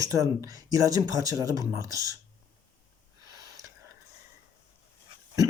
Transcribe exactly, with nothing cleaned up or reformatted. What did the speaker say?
Oluşturan ilacın parçaları bunlardır.